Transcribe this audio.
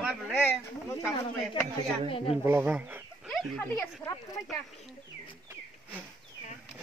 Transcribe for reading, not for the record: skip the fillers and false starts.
Bini vlog.